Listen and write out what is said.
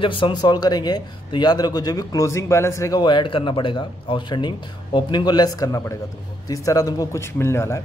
जब sum solve करेंगे तो याद रखो जो भी क्लोजिंग बैलेंस रहेगा वो ऐड करना पड़ेगा, आउटस्टैंडिंग ओपनिंग को लेस करना पड़ेगा तुमको। तो इस तरह तुमको कुछ मिलने वाला है।